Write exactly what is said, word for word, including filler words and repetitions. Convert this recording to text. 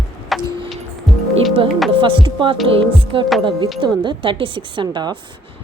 இப்போ இந்த first part இன்ஸ்கர்ட்டோட with வந்து thirty six and half.